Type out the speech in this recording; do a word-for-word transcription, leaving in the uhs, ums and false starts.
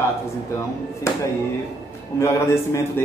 Então, fica aí o meu agradecimento.